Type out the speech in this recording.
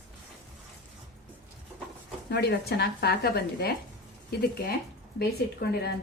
ನೋಡಿ, ಇವಾಗ ಚೆನ್ನಾಗಿ ಪಾಕ ಬಂದಿದೆ. ಇದಕ್ಕೆ ಬೇಯಿಸಿಟ್ಕೊಂಡಿರೋ.